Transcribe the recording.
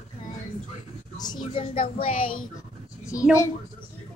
Because she's in the way. No.